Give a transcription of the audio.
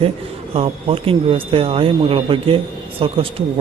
ಆ ಪಾರ್ಕಿಂಗ್ ವ್ಯವಸ್ಥೆಯ ಆಯಾಮಗಳ ಬಗ್ಗೆ ಸಾಕಷ್ಟು.